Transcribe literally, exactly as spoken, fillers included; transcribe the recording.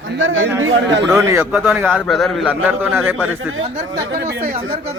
ఇప్పుడు నీ ఒక్కతోని కాదు బ్రదర్, వీళ్ళందరితోనే అదే పరిస్థితి. అందరికి తక్కువనే వస్తాయి, అందరికి.